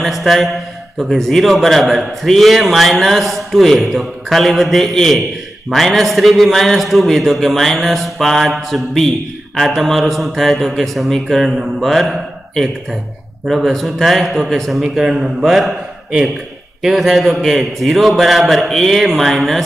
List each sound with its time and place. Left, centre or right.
0.0 s a man's voice: centre